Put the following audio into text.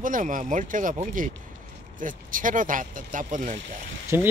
몰처가 봉지 채로 다 따뻗는다. 지금.